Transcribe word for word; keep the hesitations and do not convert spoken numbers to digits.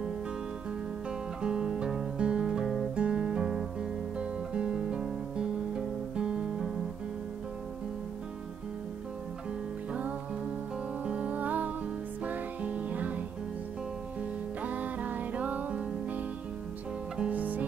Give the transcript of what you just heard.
Close my eyes that I don't need to see.